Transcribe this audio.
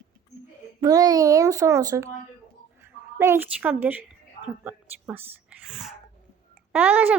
Bunu deneyelim, son olsun. Belki çıkabilir. Yok, çıkmaz. Arkadaşlar.